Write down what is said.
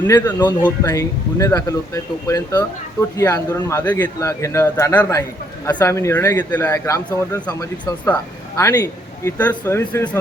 गुन्हे नोंद होत नाही, गुन्हे दाखल होत नाही, तोपर्यंत तो ठिय्या आंदोलन मागे घेणं जाणार नाही, असा आम्ही निर्णय घेतलेला आहे. ग्रामसंवर्धन सामाजिक संस्था आणि इतर स्वयंसेवी.